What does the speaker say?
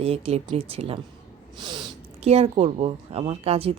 Clip নিচ্ছিলাম। কি আর করব, আমার কাজই।